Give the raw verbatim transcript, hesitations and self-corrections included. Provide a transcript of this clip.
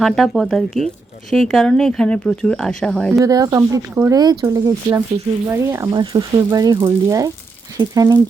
হাঁটা পথ আর কি, সেই কারণে এখানে প্রচুর আসা হয়। পুজো দেওয়া কমপ্লিট করে চলে গেছিলাম শ্বশুরবাড়ি। আমার শ্বশুরবাড়ি হলদিয়ায়, সেখানে।